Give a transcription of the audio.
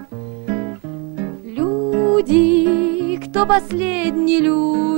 Люди, кто последний люди.